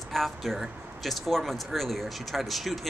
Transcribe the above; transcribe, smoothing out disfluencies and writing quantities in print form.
After, just 4 months earlier, she tried to shoot him.